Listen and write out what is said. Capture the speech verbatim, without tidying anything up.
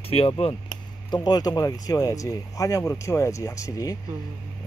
두엽은 동글동글하게 키워야지, 환엽으로 키워야지 확실히. 음.